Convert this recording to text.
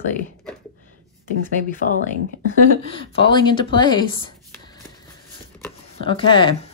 Things may be falling, falling into place. Okay.